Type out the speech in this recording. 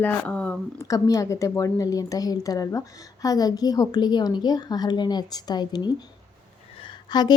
ಕಮ್ಮಿ ಆಗುತ್ತೆ ಬಾಡಿನಲ್ಲಿ ಅಂತ ಹೇಳ್ತಾರಲ್ವ, ಹಾಗಾಗಿ ಹೊಕ್ಕಳಿಗೆ ಅವನಿಗೆ ಹರಳೆಣ್ಣೆ ಹಚ್ತಾ ಇದ್ದೀನಿ. ಹಾಗೆ.